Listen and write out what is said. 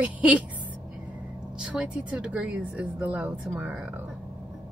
22 degrees is the low tomorrow.